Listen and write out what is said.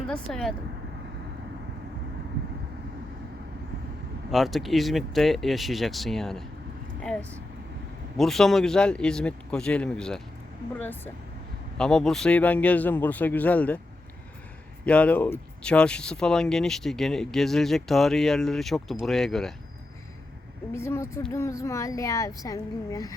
Da soyadım. Artık İzmit'te yaşayacaksın yani. Evet. Bursa mı güzel, İzmit, Kocaeli mi güzel? Burası. Ama Bursa'yı ben gezdim. Bursa güzeldi. Yani o çarşısı falan genişti. Gezilecek tarihi yerleri çoktu buraya göre. Bizim oturduğumuz mahalle abi, sen bilmiyorsun.